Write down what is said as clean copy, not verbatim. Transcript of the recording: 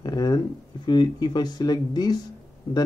And if I select this, then